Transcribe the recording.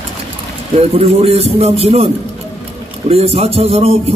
네, 그리고 우리 성남시는 우리 4차 산업.